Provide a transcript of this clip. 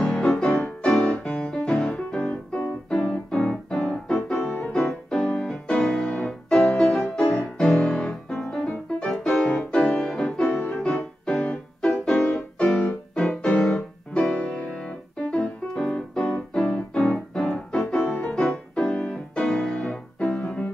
(no speech)